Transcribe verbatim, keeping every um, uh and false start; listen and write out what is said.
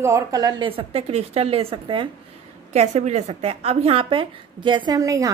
और कलर ले सकते हैं, क्रिस्टल ले सकते हैं, कैसे भी ले सकते हैं। अब यहाँ पे जैसे हमने यहाँ।